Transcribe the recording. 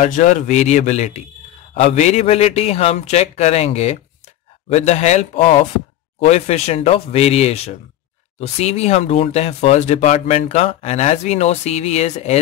Larger variability. अब variability हम check करेंगे with the help of coefficient of variation. तो CV हम ढूंढते हैं फर्स्ट डिपार्टमेंट का, and as we know CV is